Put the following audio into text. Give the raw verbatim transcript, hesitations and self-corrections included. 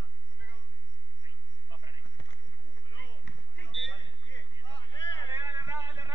Ahí, va Fran, eh. Dale, dale, dale.